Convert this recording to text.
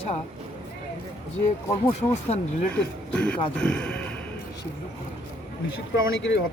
যে কর্মসংস্থান রিলেটেড যে কাজগুলো সেগুলো করা। নিশীথ প্রামাণিকের এই।